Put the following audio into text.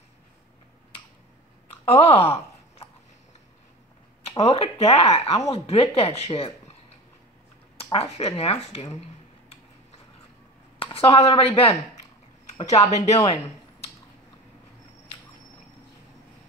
Oh. Look at that. I almost bit that shit. That shit nasty. So how's everybody been? What y'all been doing?